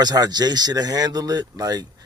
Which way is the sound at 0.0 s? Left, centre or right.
Right.